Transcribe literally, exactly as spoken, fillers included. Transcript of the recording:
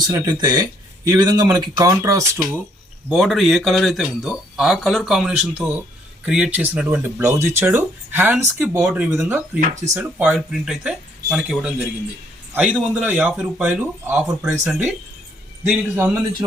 చూసినట్టయితే ఈ విధంగా మనకి కాంట్రాస్ట్ బోర్డర్ ఏ కలర్ అయితే ఉందో ఆ కలర్ కాంబినేషన్ తో క్రియేట్ చేసినటువంటి బ్లౌజ్ ఇచ్చాడు. హ్యాండ్స్ కి బార్డర్ ఈ విధంగా క్రియేట్ చేశాడు. ఫాయిల్ ప్రింట్ అయితే మనకి ఇవ్వడం జరిగింది. ఐదు వందల యాభై రూపాయలు ఆఫర్ ప్రైస్ అండి. దీనికి సంబంధించిన.